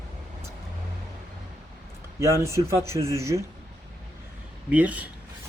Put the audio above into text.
Yani sülfat çözücü 1.